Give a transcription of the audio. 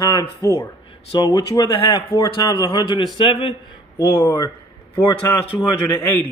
Times 4. So would you rather have 4 times 107 or 4 times 280?